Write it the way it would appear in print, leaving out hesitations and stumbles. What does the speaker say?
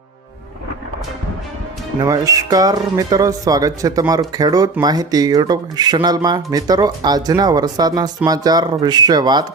નમસ્કાર મિત્રો, સ્વાગત છે તમારું ખેડૂત માહિતી યુટ્યુબ ચેનલમાં. મિત્રો, આજના વરસાદના સમાચાર વિશે વાત.